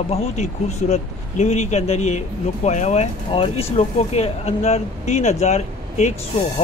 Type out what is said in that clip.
बहुत ही खूबसूरत लिवरी के अंदर ये लोको आया हुआ है और इस लोको के अंदर 3100।